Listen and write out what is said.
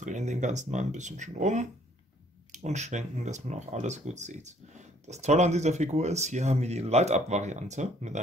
Drehen den ganzen mal ein bisschen schön um und schwenken, dass man auch alles gut sieht. Das Tolle an dieser Figur ist, hier haben wir die Light-Up-Variante mit